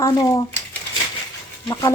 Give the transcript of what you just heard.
Ano,